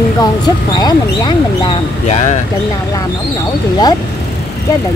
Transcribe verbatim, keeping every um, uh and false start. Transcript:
Còn sức khỏe mình ráng mình làm. Dạ. Chừng nào làm không nổi thì lết, chứ đừng.